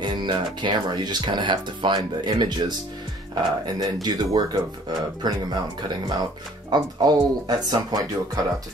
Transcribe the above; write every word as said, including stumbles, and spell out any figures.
In uh, camera. You just kind of have to find the images uh, and then do the work of uh, printing them out and cutting them out. I'll, I'll at some point do a cutout.